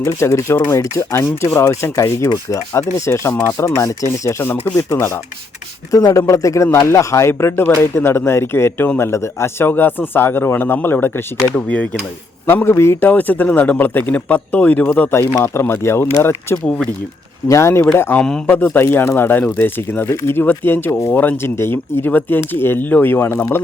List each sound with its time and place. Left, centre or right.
0.0 s speech: left
5.9 s speech: left
11.5 s speech: centre
12.6 s speech: left
13.0 s speech: left
15.4 s speech: left
16.6 s speech: centre
17.5 s speech: left
18.2 s speech: centre
18.4 s speech: left